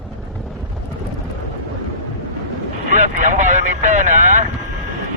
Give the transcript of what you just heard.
เชื่อเสียง variometer นะ